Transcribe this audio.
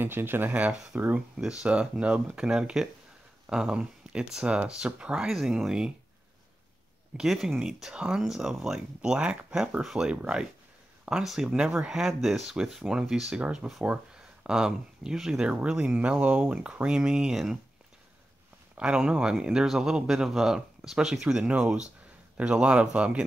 Inch and a half through this Nub Connecticut. It's surprisingly giving me tons of like black pepper flavor. I honestly have never had this with one of these cigars before. Usually they're really mellow and creamy, and I don't know. I mean, there's a little bit of especially through the nose, there's a lot of, I'm getting